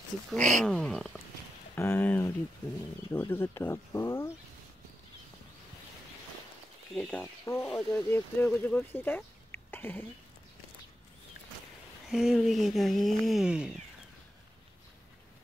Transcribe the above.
지금, 아유, 우리 이쁜이, 너 어디가 또 아파? 그래도 아파? 어디 어디 예쁜 얼굴 좀 봅시다. 에이, 우리 개강이.